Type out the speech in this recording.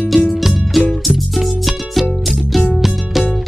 (no speech)